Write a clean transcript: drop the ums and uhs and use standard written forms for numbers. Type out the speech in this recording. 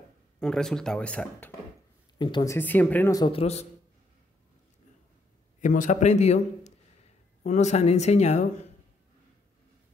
un resultado exacto. Entonces siempre nosotros hemos aprendido o nos han enseñado.